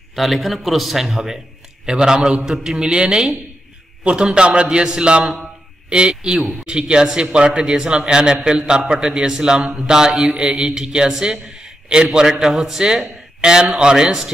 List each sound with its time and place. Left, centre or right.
0.1 s a man's voice: centre; by 5.3 s right
5.4 s mantra: centre
6.6 s a man's voice: centre